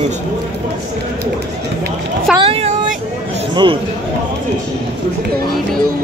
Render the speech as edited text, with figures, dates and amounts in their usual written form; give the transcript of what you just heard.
Finally. Smooth. We do.